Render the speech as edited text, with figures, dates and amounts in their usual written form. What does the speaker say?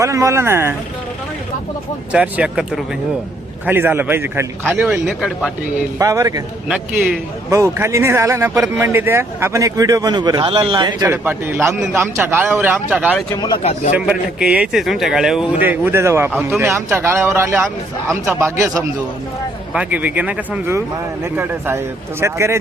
बोला ना, बोला ना. 471 रुपये. खाली झालं पाहिजे, खाली. खाली होईल निकडे पाटील. पहा बरं का. नक्की. भाऊ, खाली नाही झाला ना परत मंडी द्या, आपण एक व्हिडिओ बनवू परत. झालं ना निकडे पाटील, आमच्या गाळ्यावर आहे, आमच्या गाळ्याची मुलाखत घ्या. 100% यायचंय तुमच्या गाड्या. उद्या उद्या जाऊ आपण. अहो, तुम्ही आमच्या गाळ्यावर आले, आमचा भाग्य समजून. भाग्य बिग्य नका समजू. मग निकडे साहेब तुम्ही शेतकऱ्या.